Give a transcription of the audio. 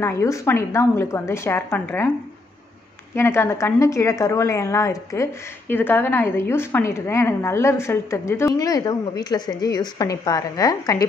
நான் யூஸ் பண்ணிட்டு தான் உங்களுக்கு வந்து ஷேர் பண்ணுறேன். எனக்கு அந்த கண்ணு கீழே கருவளையம்லாம் இருக்குது. இதுக்காக நான் இதை யூஸ் பண்ணிட்டு இருந்தேன். எனக்கு நல்ல ரிசல்ட் தெரிஞ்சுது. நீங்களும் இதை உங்கள் வீட்டில் செஞ்சு யூஸ் பண்ணி பாருங்கள். கண்டிப்பாக.